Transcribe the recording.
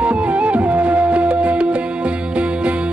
(no speech)